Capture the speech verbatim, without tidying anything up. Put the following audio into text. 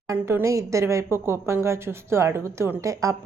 అంటూనే ఇద్దరి వైపు కోపంగా చూస్తూ అడుగుతూ ఉంటే అప్పుడు.